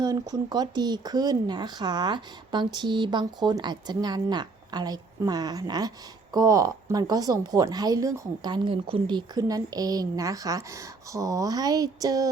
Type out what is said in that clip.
งินคุณก็ดีขึ้นนะคะ บางทีบางคนอาจจะงานหนักอะไรมานะ ก็มันก็ส่งผลให้เรื่องของการเงินคุณดีขึ้นนั่นเองนะคะ ขอให้เจอ